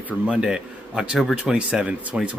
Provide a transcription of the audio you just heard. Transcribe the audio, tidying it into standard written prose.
For Monday, October 27th, 2020.